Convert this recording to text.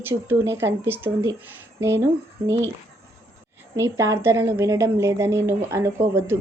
చుట్టూనే కనిపిస్తుంది. నేను నీ ప్రార్థనలు వినడం లేదని నువ్వు అనుకోవద్దు.